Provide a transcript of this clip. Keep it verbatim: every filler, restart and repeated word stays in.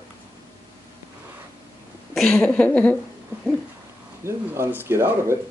He doesn't unskid out of it.